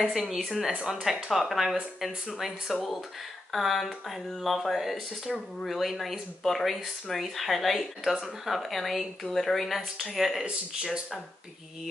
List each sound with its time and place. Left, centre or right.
0.1 s speech: centre
10.8 s speech: centre